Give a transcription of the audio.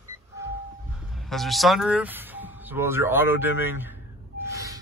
Has your sunroof, as well as your auto dimming.